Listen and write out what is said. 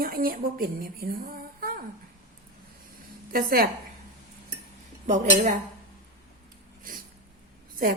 เยาะแยะบ่เป็นเนี่ยพี่น้อง แต่แซ่บ บอกเลยว่า แซ่บ